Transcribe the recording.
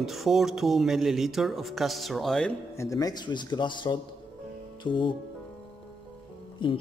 42 milliliter of castor oil and mix with glass rod to.